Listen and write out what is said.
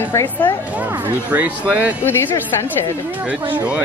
Bracelet? Oh, mood bracelet. Ooh, these are scented. Good choice.